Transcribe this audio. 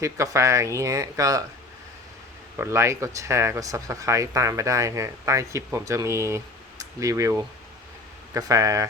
คลิปกาแฟอย่างนี้ฮะก็ กดไลค์ กดแชร์ กด Subscribe ตามมาได้ฮะ ใต้คลิปผมจะมี รีวิว กาแฟ